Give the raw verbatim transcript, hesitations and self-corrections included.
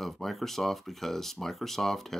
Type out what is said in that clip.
of Microsoft because Microsoft